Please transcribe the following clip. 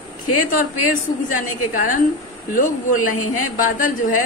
खेत और पेड़ सूख जाने के कारण लोग बोल रहे हैं बादल जो है।